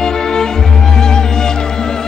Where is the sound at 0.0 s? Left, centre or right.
Centre.